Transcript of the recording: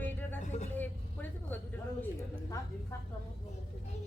এটার কাছে গেলে পড়ে যাবো। দুটো।